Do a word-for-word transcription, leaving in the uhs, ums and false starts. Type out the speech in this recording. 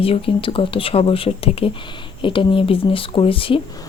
নিজেও কিন্তু গত ছ বছর থেকে এটা নিয়ে বিজনেস করেছি।